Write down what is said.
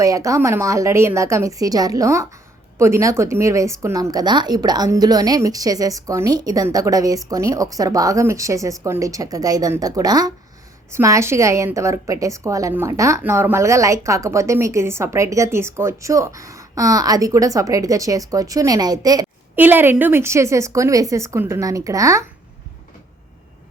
అయ్యాక మనం ఆల్రెడీ ఇందాక మిక్సీ జార్లో పుదీనా కొత్తిమీర వేసుకున్నాం కదా, ఇప్పుడు అందులోనే మిక్స్ చేసేసుకొని ఇదంతా కూడా వేసుకొని ఒకసారి బాగా మిక్స్ చేసేసుకోండి చక్కగా. ఇదంతా కూడా స్మాష్గా అయ్యేంత వరకు పెట్టేసుకోవాలన్నమాట. నార్మల్గా లైక్ కాకపోతే మీకు ఇది సపరేట్గా తీసుకోవచ్చు, అది కూడా సపరేట్గా చేసుకోవచ్చు. నేనైతే ఇలా రెండు మిక్స్ చేసేసుకొని వేసేసుకుంటున్నాను ఇక్కడ.